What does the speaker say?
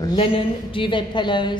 Linen duvet pillows.